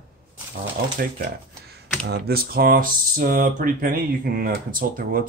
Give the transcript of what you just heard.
I'll take that. This costs a pretty penny. You can consult their website.